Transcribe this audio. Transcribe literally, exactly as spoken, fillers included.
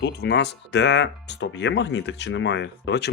Тут в нас де. Стоп, є магнітик чи немає? До речі,